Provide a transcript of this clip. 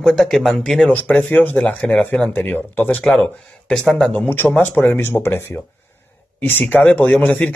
Cuenta que mantiene los precios de la generación anterior. Entonces, claro, te están dando mucho más por el mismo precio. Y si cabe, podríamos decir